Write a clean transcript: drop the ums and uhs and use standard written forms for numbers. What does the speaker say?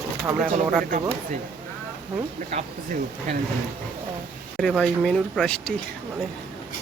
আমরা এখন অর্ডার দেবো। হুম। আরে ভাই, মেনুর প্রাইসটি মানে।